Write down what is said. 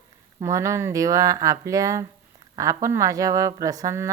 म्हणून देवा, आपण माझ्यावर प्रसन्न.